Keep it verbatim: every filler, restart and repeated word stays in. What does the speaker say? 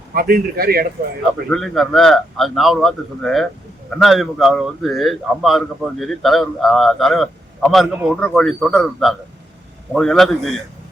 அப்படின்னு இருக்காரு எடப்பாடி. அப்படி சொல்லியிருக்காருல, அதுக்கு நான் ஒரு வார்த்தை சொல்றேன். அதிமுக வந்து அம்மா இருக்கப்போ சரி, தலைவர் ஆ, தலைவர் அம்மா இருக்கப்போ ஒன்றரை கோடி தொண்டர் இருந்தாங்க. உங்களுக்கு எல்லாத்துக்கும் தெரியும்.